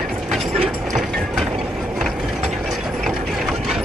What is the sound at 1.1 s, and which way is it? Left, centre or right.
Ratchet, centre.